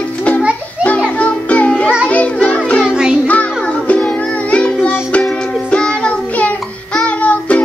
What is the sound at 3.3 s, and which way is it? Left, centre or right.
Music, centre.